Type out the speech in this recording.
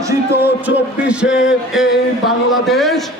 24-এর এই বাংলাদেশ।